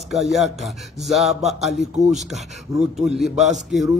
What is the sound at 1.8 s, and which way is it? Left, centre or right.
Speech, right.